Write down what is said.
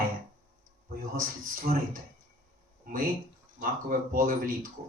Бо його слід створити. Ми – макове поле влітку.